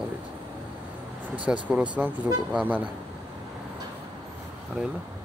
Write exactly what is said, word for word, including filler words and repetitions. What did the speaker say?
Funksiyasi ko'rasizlarmi, juda ko'p. Ha, mana. Qaranglar.